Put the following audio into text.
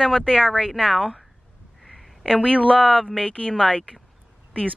Than what they are right now. And we love making like these